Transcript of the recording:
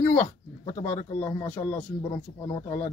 Ñu wax fa tabarakallahu macha Allah, suñu borom subhanahu wa taala.